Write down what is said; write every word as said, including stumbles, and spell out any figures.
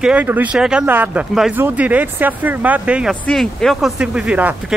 Esquerdo não enxerga nada, mas o direito, se afirmar bem assim, eu consigo me virar, porque